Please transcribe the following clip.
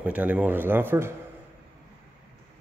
McNally Motors, Longford.